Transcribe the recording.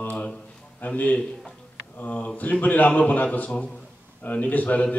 हामीले फिल्म पनि राम्रो बनाएको छौँ। निकेश भाइलाई।